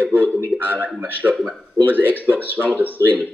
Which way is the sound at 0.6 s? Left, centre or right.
Right.